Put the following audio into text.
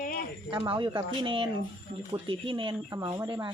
อาเหมาอยู่กับพี่เนนอยู่กุฏิพี่เนนอาเหมาไม่ได้มา